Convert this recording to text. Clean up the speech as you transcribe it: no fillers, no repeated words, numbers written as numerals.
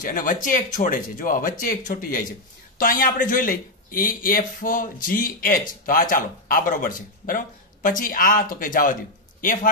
અને વચ્ચે એક છોડે છે. જો આ વચ્ચે એક છોટી જાય છે, તો અહીંયા આપણે જોઈ લઈએ E F G H, તો આ ચાલો આ બરોબર છે, બરાબર. પછી આ તો કે જવા દો, એફ.